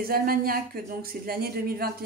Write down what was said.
Les Almagnacs, donc c'est de l'année 2021.